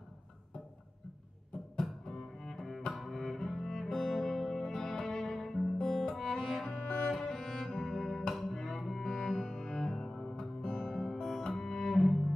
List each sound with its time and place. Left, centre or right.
1.8 s double bass: centre
3.3 s music: centre
5.8 s music: left
6.2 s cello: centre
7.2 s music: centre
8.5 s cello: centre